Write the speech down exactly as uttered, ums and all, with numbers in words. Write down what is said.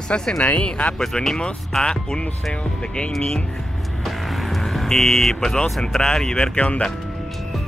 Hacen ahí? Ah, pues venimos a un museo de gaming y pues vamos a entrar y ver qué onda.